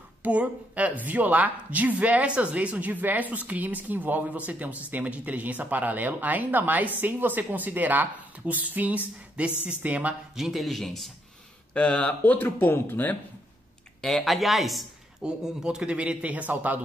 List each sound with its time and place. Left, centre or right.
0.2 s a woman's voice: right
10.3 s speech: centre
11.7 s speech: left
12.4 s speech: left
14.0 s speech: centre
15.2 s a man's voice: centre; by 16.8 s right